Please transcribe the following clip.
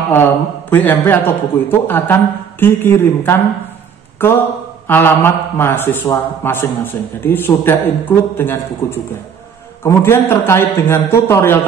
BMP atau buku itu akan dikirimkan ke alamat mahasiswa masing-masing. Jadi sudah include dengan buku juga. Kemudian terkait dengan tutorial.